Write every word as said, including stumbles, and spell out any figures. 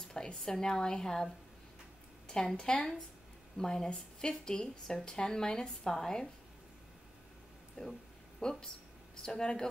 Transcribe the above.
Place. So now I have ten tens minus fifty, so ten minus five. Oh, whoops, still gotta go.